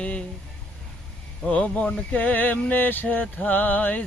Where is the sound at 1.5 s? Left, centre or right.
Left.